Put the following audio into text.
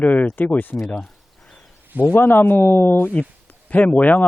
띠고 있습니다. 모과나무 잎의 모양.